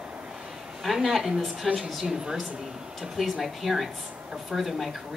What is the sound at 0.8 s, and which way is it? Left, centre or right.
Speech, centre.